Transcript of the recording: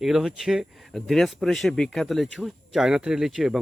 এগুলো হচ্ছে দিনাজপুরের সে বিখ্যাত লিচু, চায়না থ্রি লিচু এবং।